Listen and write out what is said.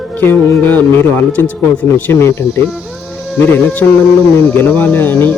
ముఖ్యంగా మీరు ఆలోచించుకోవాల్సిన విషయం ఏంటంటే, మీరు ఎలక్షన్లలో మేము గెలవాలి అని.